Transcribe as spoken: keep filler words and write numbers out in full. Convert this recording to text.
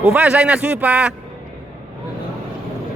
Uważaj na słupa!